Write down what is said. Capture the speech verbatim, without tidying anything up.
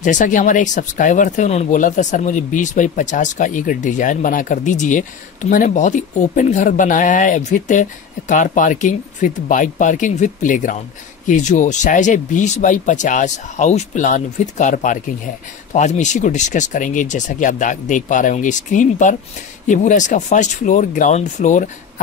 जैसा कि हमारे एक सब्सक्राइबर थे, उन्होंने बोला था सर मुझे बीस बाई पचास का एक डिजाइन बना कर दीजिए। तो मैंने बहुत ही ओपन घर बनाया है with car parking, with bike parking, with playground. ये जो साइज है बीस बाई पचास house plan with car parking है। तो आज हम इसी को डिस्कस करेंगे। जैसा कि आप देख पा रहे होंगे स्क्रीन पर, ये पूरा इसका first floor, ground floor.